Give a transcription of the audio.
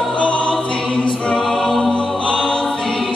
All things grow, all things.